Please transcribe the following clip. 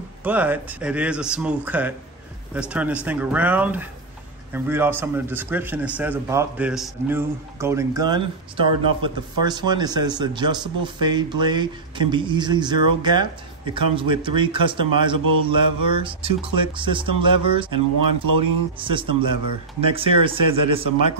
But it is a smooth cut. Let's turn this thing around and read off some of the description it says about this new Golden Gun. Starting off with the first one, it says adjustable fade blade can be easily zero gapped. It comes with 3 customizable levers, 2 click system levers, and 1 floating system lever. Next here it says that it's a micro